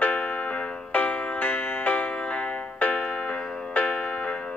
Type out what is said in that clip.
(no speech)